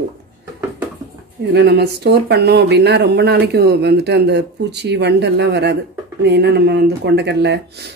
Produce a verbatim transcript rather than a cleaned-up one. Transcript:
இதில் நம்ம ஸ்டோர் பண்ணோம் அப்படின்னா ரொம்ப நாளைக்கு வந்துட்டு அந்த பூச்சி வண்டெல்லாம் வராது. ஏன்னா நம்ம வந்து கொண்டக்கடலை.